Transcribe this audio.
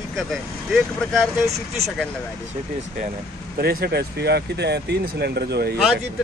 दिक्कत है, एक प्रकार से सिटी स्कैन लगा दी। सिटी स्कैन है। 63 HP का कितने 3 सिलेंडर जो है ये? हाँ जी।